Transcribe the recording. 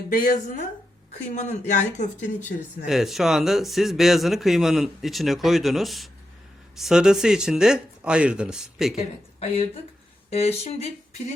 Beyazını kıymanın, yani köftenin içerisine. Evet, şu anda siz beyazını kıymanın içine koydunuz. Sarısı için de ayırdınız. Peki. Evet, ayırdık. Şimdi pirinç.